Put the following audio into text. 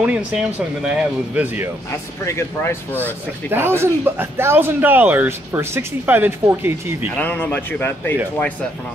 Sony and Samsung than I have with Vizio. That's a pretty good price for a 65 $1,000 for a 65-inch 4K TV. And I don't know about you, but I paid twice that for my